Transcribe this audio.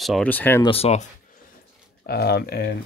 So I'll just hand this off and